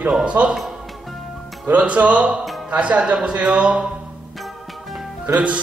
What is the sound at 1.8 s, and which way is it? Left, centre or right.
Speech, right.